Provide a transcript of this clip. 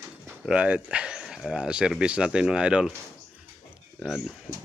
Right. Service natin mga idol. Yan.